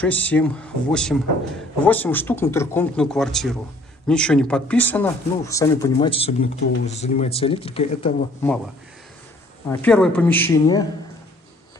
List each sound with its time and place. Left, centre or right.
0.0 s speech: centre
9.7 s speech: centre